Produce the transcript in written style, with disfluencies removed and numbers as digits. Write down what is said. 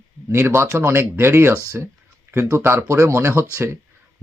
নির্বাচন অনেক দেরি আসছে, কিন্তু তারপরে মনে হচ্ছে।